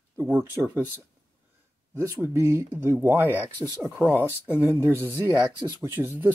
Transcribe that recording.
The work surface. This would be the y-axis across, and then there's a z-axis, which is this.